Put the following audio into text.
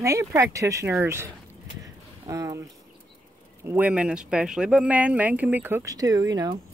Any practitioners, women especially, but men can be cooks too, you know.